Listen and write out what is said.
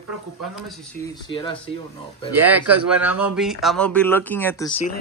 Preocupándome si era así o no. Pero Yeah, because when I'm gonna be looking at the ceiling.